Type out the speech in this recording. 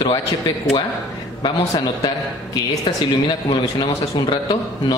HPQA, vamos a notar que esta se ilumina como lo mencionamos hace un rato, no